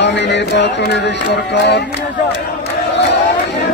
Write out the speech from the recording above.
আগামী নির্বাচনের সরকার।